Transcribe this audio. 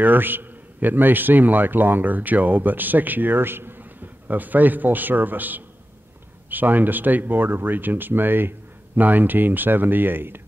Years. It may seem like longer, Joe, but 6 years of faithful service. Signed the State Board of Regents, May 1978.